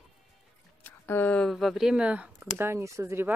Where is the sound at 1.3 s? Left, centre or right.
Centre.